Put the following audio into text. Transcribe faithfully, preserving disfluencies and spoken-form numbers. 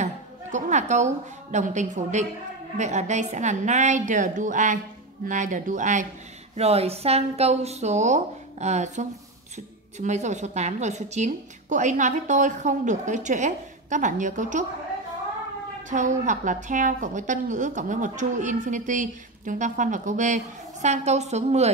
Cũng là câu đồng tình phủ định. Vậy ở đây sẽ là neither do I. Neither do I. Rồi sang câu số uh, số, số, số mấy rồi, số tám rồi, số chín. Cô ấy nói với tôi không được tới trễ. Các bạn nhớ cấu trúc told hoặc là tell cộng với tân ngữ cộng với một to infinitive. Chúng ta khoanh vào câu B. Sang câu số mười.